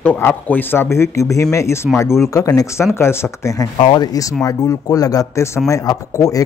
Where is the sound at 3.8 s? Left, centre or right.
Left.